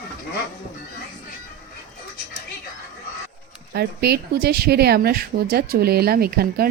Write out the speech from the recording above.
আর পেট পূজা সেরে আমরা সোজা চলে এলাম এখানকার।